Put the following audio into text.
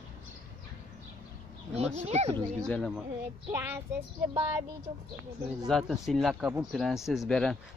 Ama scooter'ınız güzel ama. Evet, prensesli Barbie'yi çok severim. Evet, zaten senin lakabın Prenses Beren.